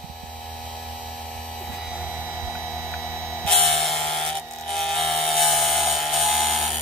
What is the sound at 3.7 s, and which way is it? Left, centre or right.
Wood, centre.